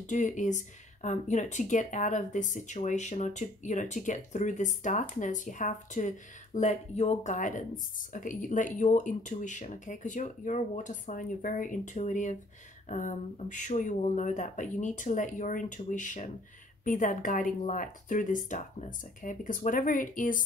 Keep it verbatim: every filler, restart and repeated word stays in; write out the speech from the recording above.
Do is, um, you know, to get out of this situation, or to, you know, to get through this darkness, you have to let your guidance, okay, let your intuition, okay, because you're, you're a water sign, you're very intuitive. Um, I'm sure you all know that, but you need to let your intuition be that guiding light through this darkness, okay? Because whatever it is